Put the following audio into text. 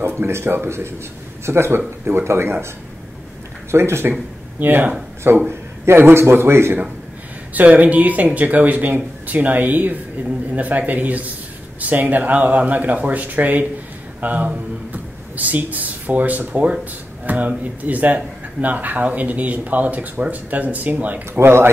Of ministerial positions. So that's what they were telling us. So interesting. Yeah. So, yeah, it works both ways, you know. So, I mean, do you think Jokowi's being too naive in the fact that he's saying that, oh, I'm not going to horse trade seats for support? Is that not how Indonesian politics works? It doesn't seem like it. Well, I